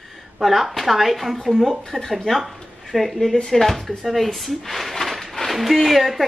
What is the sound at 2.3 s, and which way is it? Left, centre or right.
Speech, left.